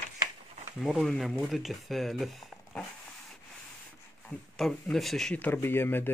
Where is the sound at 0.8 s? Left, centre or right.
Centre.